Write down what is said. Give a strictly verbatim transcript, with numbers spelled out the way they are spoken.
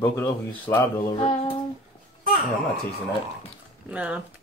Broke it off and you slobbed all over it. Uh, Yeah, I'm not tasting that. No.